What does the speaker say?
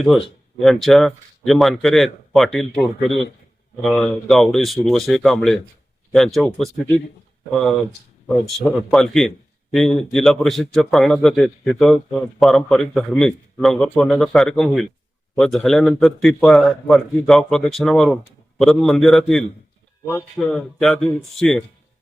ध्वज यांच्या जे मानकरी आहेत, पाटील, तोडकरी, गावडे, सुरवसे, कांबळे यांच्या उपस्थितीत पालखी ही जिल्हा परिषदच्या प्रांगणात जाते. तिथं पारंपरिक धार्मिक नांगर तोडण्याचा कार्यक्रम होईल व झाल्यानंतर ती पालखी गाव प्रदक्षिणा मारून परत मंदिरात येईल व त्या दिवशी.